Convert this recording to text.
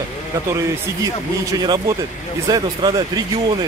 который сидит и ничего не работает. Из-за этого страдают регионы.